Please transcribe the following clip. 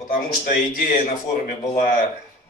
Потому что идея на форуме была.